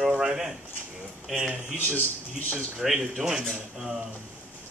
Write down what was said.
Right in. Yeah. And he's just great at doing that.